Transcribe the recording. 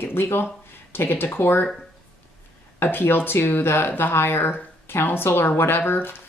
It legal, take it to court, appeal to the higher council or whatever.